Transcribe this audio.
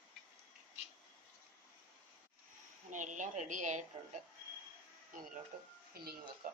അങ്ങനെ എല്ലാം റെഡി ആയിട്ടുണ്ട്. ഇതിലോട്ട് ഫില്ലിങ് വെക്കാം.